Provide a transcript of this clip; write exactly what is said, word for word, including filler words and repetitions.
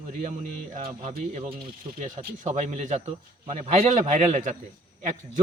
রিয়ামণি আহ, ভাবি এবং সুপ্রিয়া সাথী সবাই মিলে যেত, মানে ভাইরালে ভাইরালে যাতে এক।